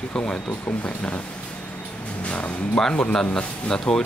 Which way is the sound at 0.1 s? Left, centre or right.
Left.